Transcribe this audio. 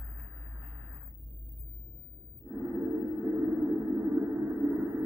(no speech)